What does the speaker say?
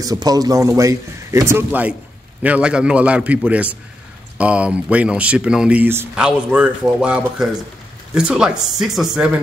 Supposedly on the way. It took like, you know, like I know a lot of people that's waiting on shipping on these. I was worried for a while because it took like 6 or 7